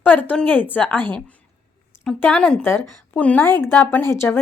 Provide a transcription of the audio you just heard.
परतून घ्यायचं आहे. त्यानंतर पुन्हा एकदा आपण ह्याच्यावर.